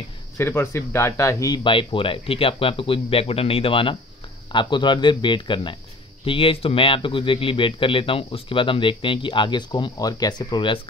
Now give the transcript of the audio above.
सिर्फ और सिर्फ डाटा ही वाइप हो रहा है, ठीक है। आपको यहाँ पे कोई बैक बटन नहीं दबाना, आपको थोड़ा देर वेट करना है, ठीक है। तो मैं यहाँ पे कुछ देर के लिए वेट कर लेता हूँ, उसके बाद हम देखते हैं कि आगे इसको हम और कैसे प्रोग्रेस।